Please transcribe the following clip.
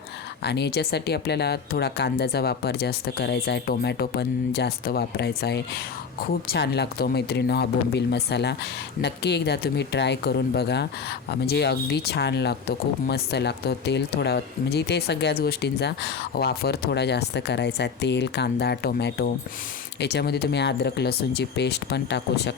आणि याच्यासाठी आपल्याला थोडा कांद्याचा वापर जास्त करायचा आहे, टोमॅटो पण जास्त वापरायचा आहे. खूप छान लागतो मैत्रिणींनो हा बोंबील मसाला. नक्की एकदा तुम्ही ट्राय करून बघा, म्हणजे अगदी छान लागतो, खूप मस्त लागतो. तेल थोडा म्हणजे ते सगळ्याच गोष्टींचा वापर थोडा जास्त करायचा आहे, तेल, कांदा, टोमॅटो. याच्यामध्ये तुम्ही अद्रक लसूणची पेस्ट पण टाकू शकता.